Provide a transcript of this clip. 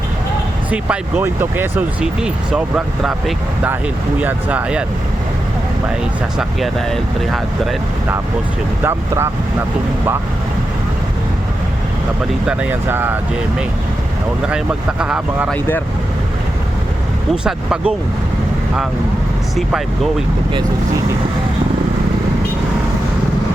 C5 going to Quezon City. Sobrang traffic dahil po yan sa, ayan, may sasakyan na L300, tapos yung dump truck na tumba. Nabalita na yan sa GMA. Huwag na kayo magtaka ha, mga rider. Usad Pagong ang C5 going to Quezon City.